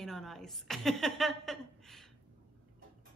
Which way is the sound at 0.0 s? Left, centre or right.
Centre.